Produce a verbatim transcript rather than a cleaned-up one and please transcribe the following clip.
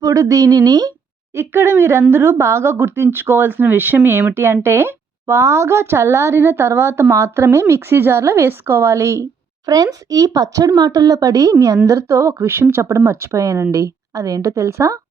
ఇప్పుడు దీనిని ఇక్కడ మీరందరూ బాగా గుర్తుంచుకోవాల్సిన విషయం ఏమిటి అంటే, బాగా చల్లారిన తర్వాత మాత్రమే మిక్సీ జార్లో వేసుకోవాలి. ఫ్రెండ్స్, ఈ పచ్చడి మాటల్లో పడి మీ అందరితో ఒక విషయం చెప్పడం మర్చిపోయానండి. అదేంటో తెలుసా?